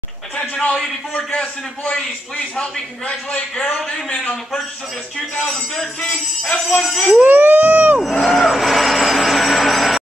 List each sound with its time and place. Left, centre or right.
0.4 s a man's voice: left
1.4 s a man's voice: left
5.9 s a man's voice: left
6.8 s speech: centre
7.2 s a sound: right
8.1 s a sound: centre